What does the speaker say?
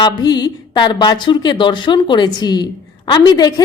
গাভী তার বাছুরকে দর্শন করেছি। আমি দেখে।